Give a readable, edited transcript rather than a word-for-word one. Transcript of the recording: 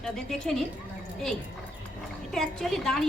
দেখে নিন, এই এটা অ্যাকচুয়ালি দাঁড়িয়ে।